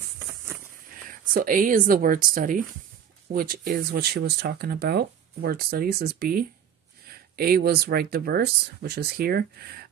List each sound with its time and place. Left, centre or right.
1.0 s speech: right